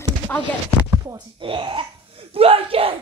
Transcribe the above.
I'll get ported. Break it!